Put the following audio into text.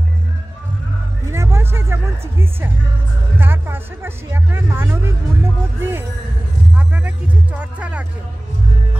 বিনা পয়সায় যেমন চিকিৎসা, তার পাশাপাশি আপনার মানবিক মূল্যবোধ নিয়ে আপনারা কিছু চর্চা রাখেন।